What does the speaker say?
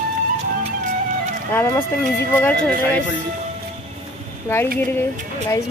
यहाँ पे मस्त म्यूजिक वगैरह चल रहा है। गाड़ी गिर गई गाइस।